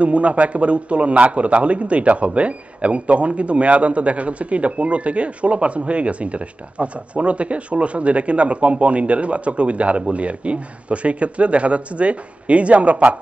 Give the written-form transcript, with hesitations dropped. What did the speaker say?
মুনাফা একেবারে উত্তোলন না করে তাহলে কিন্তু এটা হবে, এবং তখন কিন্তু মেয়াদান্তে দেখা যাচ্ছে কি এটা 15 থেকে 16% হয়ে গেছে ইন্টারেস্টটা। 15 থেকে 16, যেটা কিন্তু আমরা কম্পাউন্ড ইন্টারেস্ট বা চক্রবৃদ্ধি হারে বলি আর কি। তো সেই ক্ষেত্রে দেখা যাচ্ছে যে এই যে আমরা পাচ্ছি।